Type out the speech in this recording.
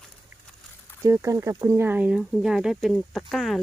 เจอกันกับคุณยายนะคุณยายได้เป็นตะกร้า